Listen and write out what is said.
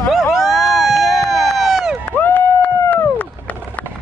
All right, yeah! Woo!